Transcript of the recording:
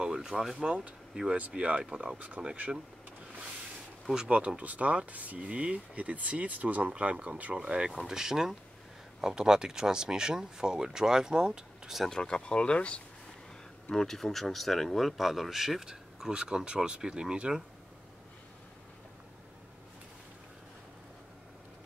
Four-wheel drive mode, USB iPod aux connection, push button to start, CD, heated seats, two-zone climate control, air conditioning, automatic transmission, four-wheel drive mode, two central cup holders, multifunction steering wheel, paddle shift, cruise control, speed limiter.